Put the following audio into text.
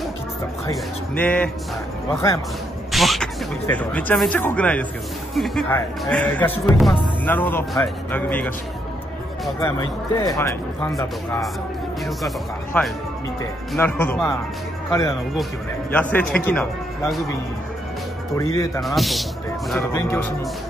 って言ったら海外でしょ。ねえ。はい、和歌山行きたいと思います。めちゃめちゃ国内ですけど。はい、合宿行きます。なるほど。はい。ラグビー合宿。和歌山行って、はい、パンダとかイルカとか見て、なるほど。まあ彼らの動きをね、野生的なラグビーに取り入れたらなと思って、ちょっと勉強しに。